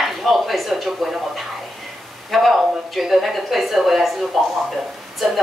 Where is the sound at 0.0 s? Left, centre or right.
Centre.